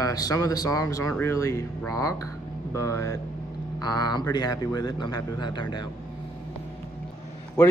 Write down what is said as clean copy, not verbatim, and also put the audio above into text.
Some of the songs aren't really rock, but I'm pretty happy with it, and I'm happy with how it turned out. What